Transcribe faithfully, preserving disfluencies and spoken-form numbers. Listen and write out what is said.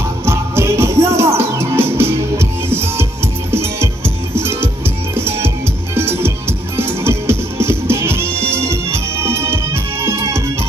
เยอะว่ะ